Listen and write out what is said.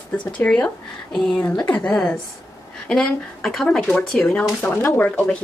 This material, and look at this. And then I cover my door too, you know, so I'm gonna work over here.